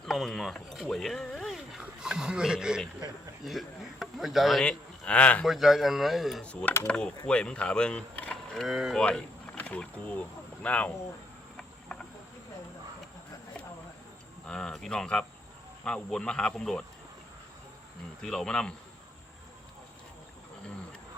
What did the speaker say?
น้องมึงเนาะข่วยเอ้ย นี่นี่ ไม่ใจ มานี่ ไม่ใจยังไง สูตรกูข่วยมึงถาเบิง เออ ก้อย สูตรกูบักนาว พี่น้องครับ มาอุบลมาหาผมโดด ถือเหล่ามานำ